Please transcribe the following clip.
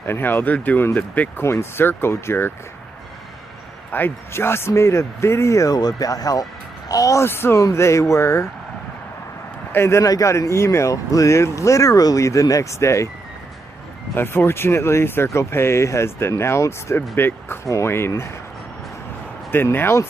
And how they're doing the Bitcoin circle jerk. I just made a video about how awesome they were. And then I got an email literally the next day. Unfortunately, CirclePay has denounced Bitcoin. Denounced.